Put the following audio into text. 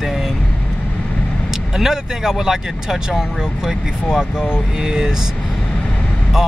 Another thing I would like to touch on real quick before I go is